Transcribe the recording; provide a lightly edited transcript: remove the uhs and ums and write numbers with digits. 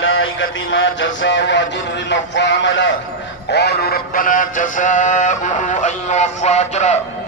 الملائكة ما جزاء أجير أوفى عملا قالوا ربنا جزاؤه أن يوفى أجره।